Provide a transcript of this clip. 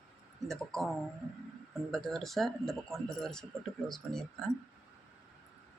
இந்த பக்கம் 9 வரிசை, இந்த பக்கம் 9 வரிசை போட்டு க்ளோஸ் பண்ணியிருப்பேன்.